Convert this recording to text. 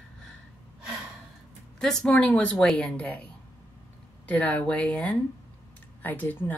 This morning was weigh-in day. Did I weigh in? I did not.